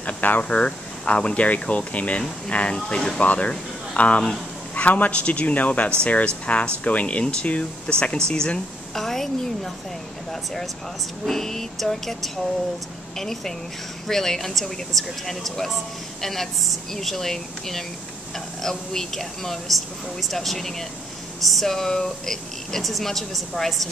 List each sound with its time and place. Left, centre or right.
0.0 s vehicle: left
0.4 s speech: left; by 9.7 s centre
11.2 s speech: centre